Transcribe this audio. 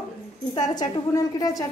Nentare chatu bu nel keda.